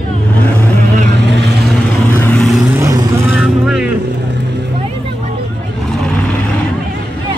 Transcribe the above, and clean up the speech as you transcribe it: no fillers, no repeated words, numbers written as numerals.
Going out the lead.